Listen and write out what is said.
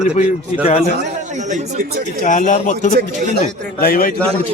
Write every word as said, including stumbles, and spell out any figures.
ഇപ്പൊ ഈ ചാനൽ ഈ ചാനലുകാർ മൊത്തം ഇത് പിടിച്ചിട്ടുണ്ട്, ലൈവായിട്ട് ഇത്.